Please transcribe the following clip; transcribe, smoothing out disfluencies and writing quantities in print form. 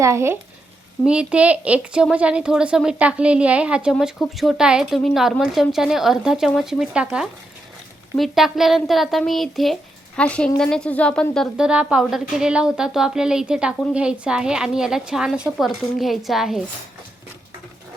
आहे. मी इथे 1 चमच आणि थोडंसं मीठ टाकलेली आहे. हा चमच खूप छोटा आहे, तुम्ही नॉर्मल चमच्याने अर्धा चमच मीठ टाका. मीठ टाकल्यानंतर आता मी इथे हा शेंगदाण्याचा जो आपण दरदरा पावडर केलेला होता तो आपल्याला इथे टाकून घ्यायचा आहे आणि याला छान असं परतून घ्यायचं आहे.